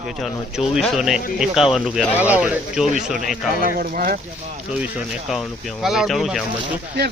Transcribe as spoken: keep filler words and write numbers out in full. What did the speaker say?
વેચાણો ચોવીસો ને એકાવન રૂપિયાનો ભાવ છે. ચોવીસો ને એકાવન, ચોવીસો ને એકાવન રૂપિયામાં વેચાણું છે આ મરચું.